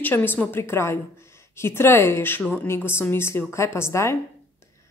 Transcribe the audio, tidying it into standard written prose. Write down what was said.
Smo pri kraju. Hitreje je šlo, nego sem mislil, kaj pa zdaj?